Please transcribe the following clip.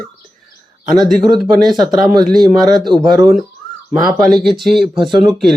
अनधिकृतपणे 17 मजली इमारत उभारून महापालिकेची फसवणूक केली.